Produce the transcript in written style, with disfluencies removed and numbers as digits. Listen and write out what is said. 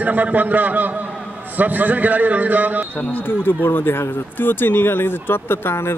Number 15 substitution खेलाडीहरू हुनुहुन्छ। त्यो बोर्डमा देखाएको छ, त्यो चाहिँ निकालेको चाहिँ च्वात्त तानेर।